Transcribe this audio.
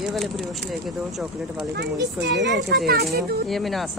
ये वाले ब्रोश लेके दो चॉकलेट वाले को, मुझको ये लेके दे रही हूँ। ये मिनासा।